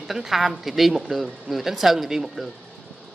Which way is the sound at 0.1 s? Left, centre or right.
Centre.